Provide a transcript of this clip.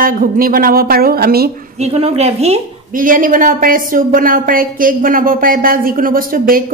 ঘুগনি বনাব পাৰোঁ আমি, যিকোনো গ্ৰেভি, বিৰিয়ানী বনাব পাৰে, চুপ বনাব পাৰে, কেক বনাব পাৰে বা যিকোনো বস্তু বেক।